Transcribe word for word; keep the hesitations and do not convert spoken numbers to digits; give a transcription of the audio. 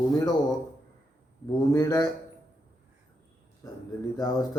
ഭൂമിയുടെ ഭൂമിയുടെ സന്തുലിതാവസ്ഥ.